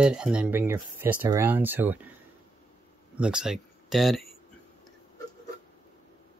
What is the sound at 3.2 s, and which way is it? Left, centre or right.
Speech, centre.